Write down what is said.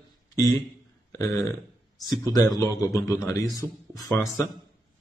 E se puder logo abandonar isso, o faça.